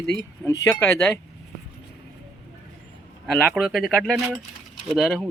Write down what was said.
દઈ અને શેકાઈ જાય. આ લાકડું એક જ કાઢ લે ને હવે વધારે શું.